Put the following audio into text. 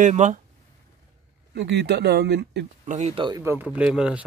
Problema. Nakita namin, nakita ko ibang problema na sa